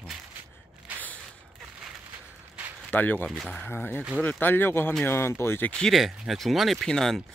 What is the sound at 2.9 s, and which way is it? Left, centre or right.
Speech, left.